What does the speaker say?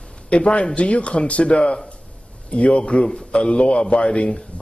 Ibrahim, do you consider your group a law-abiding